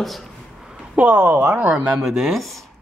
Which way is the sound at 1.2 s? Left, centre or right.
Right.